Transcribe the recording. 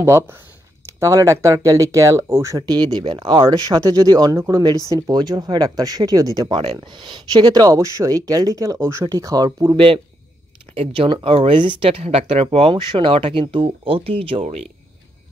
সম্ভব তাহলে ডাক্তার ক্যালডিক্যাল ঔষধটি দিবেন। আর সাথে যদি অন্য কোনো মেডিসিন প্রয়োজন হয় ডাক্তার সেটিও দিতে পারেন। সেক্ষেত্রে অবশ্যই ক্যালডিক্যাল ঔষধটি খাওয়ার পূর্বে একজন রেজিস্টার্ড ডাক্তারের পরামর্শ নেওয়াটা কিন্তু অতি জরুরি।